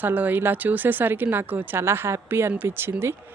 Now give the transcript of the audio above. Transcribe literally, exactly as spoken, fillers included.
అసలు ఇలా చూసేసరికి నాకు చాలా హ్యాపీ అనిపించింది.